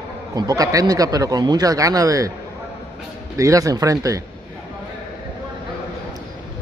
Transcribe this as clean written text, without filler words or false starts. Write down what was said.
Con poca técnica, pero con muchas ganas de ir hacia enfrente.